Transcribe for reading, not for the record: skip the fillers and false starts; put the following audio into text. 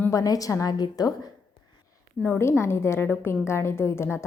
ಚೆನ್ನಾಗಿತ್ತು. ನೋಡಿ, ನಾನು ಇದೆರಡು ಪಿಂಗಾಣಿದು ಇದನ್ನು.